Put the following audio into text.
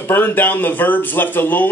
Burn down the verbs left alone.